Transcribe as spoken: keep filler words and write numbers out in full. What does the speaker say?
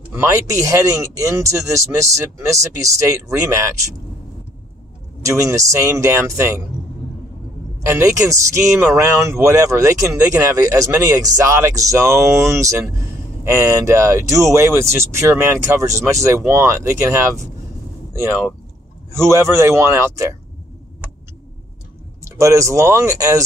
might be heading into this Mississippi, Mississippi State rematch doing the same damn thing. And they can scheme around whatever. They can they can have as many exotic zones and, and, uh, do away with just pure man coverage as much as they want. They can have, you know, whoever they want out there. But as long as